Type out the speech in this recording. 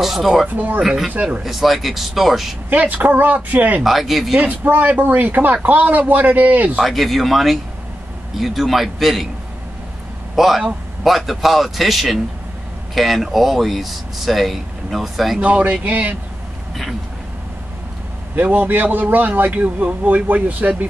Florida, etc. It's like extortion. It's corruption. I give you. It's bribery. Come on, call it what it is. I give you money, you do my bidding. But the politician can always say no, thank you. No, they can't. They won't be able to run like what you said before.